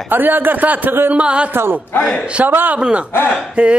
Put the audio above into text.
Aryaa gartaa tiqiin maaha tanu shabaabna.